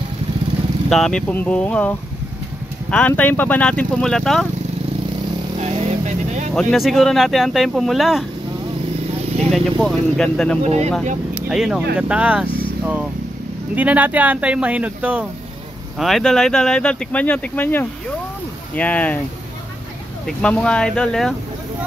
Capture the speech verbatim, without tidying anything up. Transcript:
Dami pong bunga oh. Aantayin pa ba natin pumula to? Ay, pwede na yan. Huwag na siguro natin antayin pumula. Tingnan nyo po, ang ganda ng bunga. Ayun oh, hanggang taas. Oh. Hindi na natin aantayin mahinog to. Oh, idol, idol, idol, tikman nyo, tikman nyo. Yun. Yan. Tikman mo nga, idol, eh.